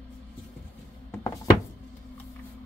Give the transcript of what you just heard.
(no speech)